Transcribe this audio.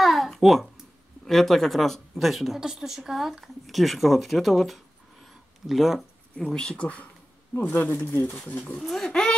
О, это как раз... Дай сюда. Это что, шоколадка? Какие шоколадки? Это вот для гусиков. Ну, для лебедей тут они будут.